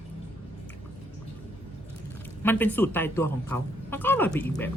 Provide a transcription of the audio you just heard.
มันเป็นสูตรตายตัวของเขา มันก็อร่อยไปอีกแบบ